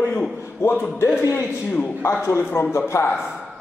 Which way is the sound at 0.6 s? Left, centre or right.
Left.